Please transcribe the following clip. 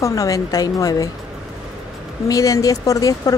Miden 10 por 10 por